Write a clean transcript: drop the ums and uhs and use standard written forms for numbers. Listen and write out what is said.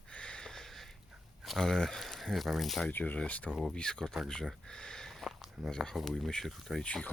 Ale pamiętajcie, że jest to łowisko, także no zachowujmy się tutaj cicho.